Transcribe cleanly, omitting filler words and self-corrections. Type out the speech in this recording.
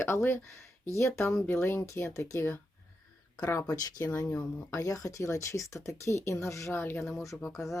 Але є там біленькі такі крапочки на ньому. А я хотіла чисто такий, і, на жаль, я не можу показати.